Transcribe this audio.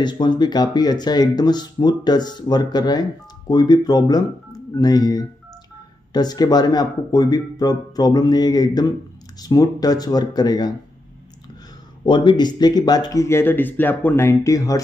Response भी काफ़ी अच्छा है, एकदम smooth touch work कर रहा है, कोई भी प्रॉब्लम नहीं है। टच के बारे में आपको कोई भी प्रॉब्लम नहीं है, एकदम smooth touch work करेगा। और भी डिस्प्ले की बात की जाए तो डिस्प्ले आपको 90 हर्ट्ज।